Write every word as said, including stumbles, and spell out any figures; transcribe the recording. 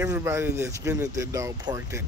Everybody that's been at that dog park that